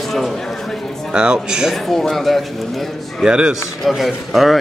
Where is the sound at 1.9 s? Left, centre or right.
Centre.